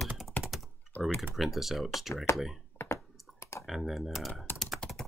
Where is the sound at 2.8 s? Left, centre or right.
Left.